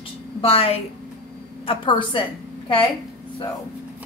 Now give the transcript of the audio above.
by a person, okay? So.